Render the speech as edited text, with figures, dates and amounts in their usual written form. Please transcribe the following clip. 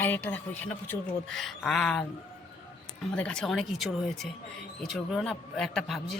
বাইরেটা দেখো, এখানে প্রচুর রোদ। আর আমাদের কাছে অনেক ইঁচড় হয়েছে। ইঁচড়গুলো না একটা ভাবছি।